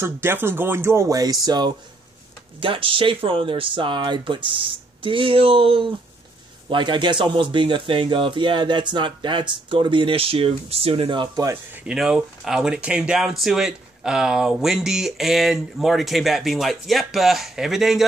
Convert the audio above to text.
Are definitely going your way. So got Schaefer on their side, but still, like, I guess almost being a thing of, yeah, that's going to be an issue soon enough. But, you know, when it came down to it, Wendy and Marty came back being like, yep, everything.